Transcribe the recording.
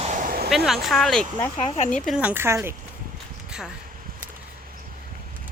เป็นหลังคาเหล็กนะคะคันนี้เป็นหลังคาเหล็ก ค่ะ